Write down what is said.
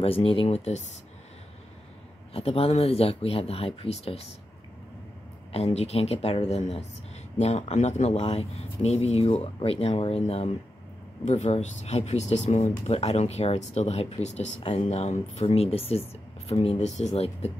Resonating with this. At the bottom of the deck, we have the High Priestess. And you can't get better than this. Now, I'm not going to lie, maybe you right now are in reverse High Priestess mode, but I don't care. It's still the High Priestess. And for me, this is like the